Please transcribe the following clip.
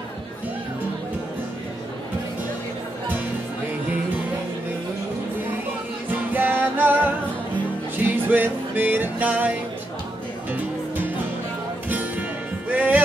Louisiana, she's with me tonight. Well,